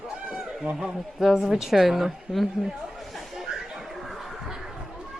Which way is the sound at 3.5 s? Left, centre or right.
Centre.